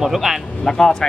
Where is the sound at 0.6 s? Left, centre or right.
Centre.